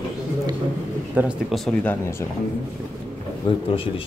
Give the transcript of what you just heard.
Teraz tylko solidarnie, żeby wyprosiliście.